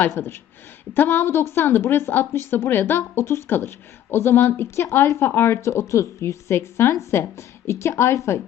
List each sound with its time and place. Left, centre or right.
0.1 s speech: left